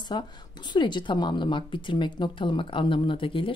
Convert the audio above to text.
Bu süreci tamamlamak, bitirmek, noktalamak anlamına da gelir.